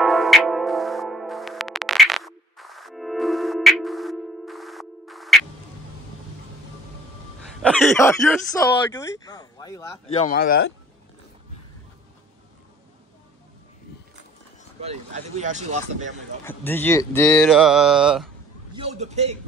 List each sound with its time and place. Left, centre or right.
0.0 s music: centre
7.6 s speech: centre; by 10.7 s left
14.8 s speech: centre
16.4 s speech: centre
18.7 s speech: centre